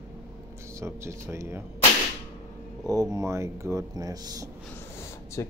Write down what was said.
सब चीज़ सही है। ओ my goodness.